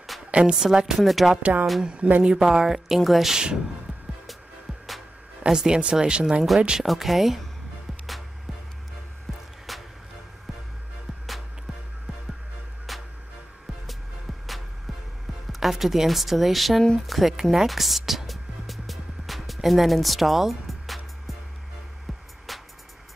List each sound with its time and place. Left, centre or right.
0.3 s a woman's voice: centre
0.6 s speech: centre
1.4 s speech: right
1.8 s speech: right
5.5 s speech: centre
6.8 s speech: centre
9.7 s music: centre
15.6 s speech: centre
17.0 s music: centre
22.5 s music: centre